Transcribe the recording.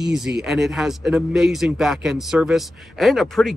Easy, and it has an amazing back-end service and a pretty